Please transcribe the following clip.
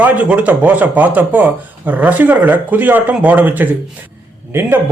சிவாஜி கொடுத்த போஸை பார்த்தப்போ ரசிகர்களை குதியாட்டம் போட வச்சது. நின்ன.